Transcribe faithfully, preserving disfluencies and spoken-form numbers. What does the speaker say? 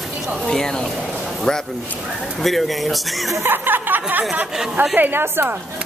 Piano. Rapping. Video games. Okay, now song.